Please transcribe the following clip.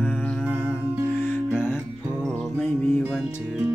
ง รักพ่อไม่มีวันจืด